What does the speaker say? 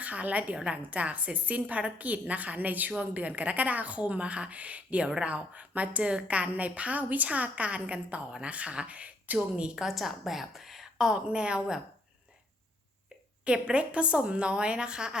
คะและเดี๋ยวหลังจากเสร็จสิ้นภารกิจนะคะ ในช่วงเดือนกรกฎาคมนะคะ เดี๋ยวเรามาเจอกันในภาควิชาการกันต่อนะคะ ช่วงนี้ก็จะแบบออกแนวแบบ เก็บเล็กผสมน้อยนะคะ